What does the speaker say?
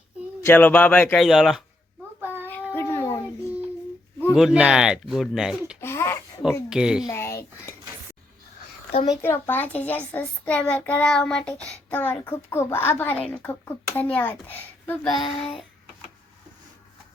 ચલો, bye bye કહી દો, હાલો. Good morning. Good night, good night, okay. Night. તો મિત્રો, 5000 સબસ્ક્રાઈબર કરાવવા માટે તમારો ખૂબ ખૂબ આભાર અને ખૂબ ખૂબ ધન્યવાદ. બાય.